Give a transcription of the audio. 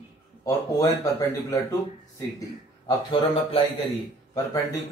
और ON perpendicular to CD। अब theorem apply करिए, परपेंडिकुलर।